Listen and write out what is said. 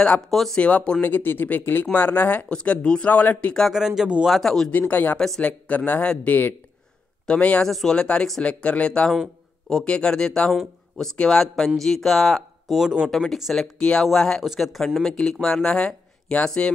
आपको सेवा पूर्ण की तिथि पे क्लिक मारना है। उसका दूसरा वाला टीकाकरण जब हुआ था उस दिन का यहाँ पे सिलेक्ट करना है डेट। तो मैं यहाँ से 16 तारीख सेलेक्ट कर लेता हूँ, ओके कर देता हूँ। उसके बाद पंजी का code automatic select किया हुआ है। उसके बाद खंड में क्लिक मारना है। यहाँ से।